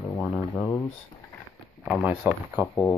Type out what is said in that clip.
One of those. Bought myself a couple